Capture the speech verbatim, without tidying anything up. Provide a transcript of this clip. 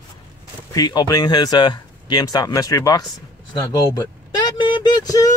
Pete opening his uh, GameStop mystery box. It's not gold, but Batman, bitches!